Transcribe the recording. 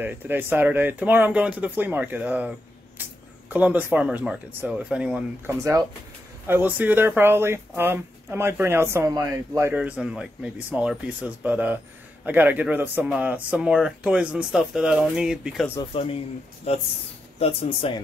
Today's Saturday. Tomorrow I'm going to the flea market, Columbus Farmers Market. So if anyone comes out, I will see you there probably. I might bring out some of my lighters and like maybe smaller pieces, but I gotta get rid of some more toys and stuff that I don't need because of, I mean, that's insane.